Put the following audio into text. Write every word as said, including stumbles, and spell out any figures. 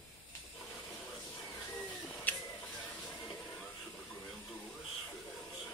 Наши документы у вас, Ференци?